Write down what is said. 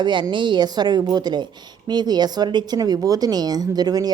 అవి అన్నీ ఈశ్వర విభూతులే. మీకు ఈశ్వరుడిచ్చిన విభూతిని దుర్వినియోగం.